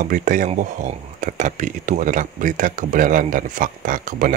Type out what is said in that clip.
Berita yang bohong, tetapi itu adalah berita kebenaran dan fakta kebenaran.